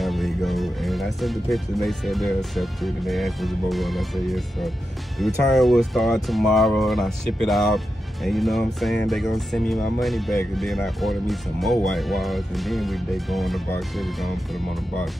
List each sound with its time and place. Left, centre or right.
0.0 s speech: centre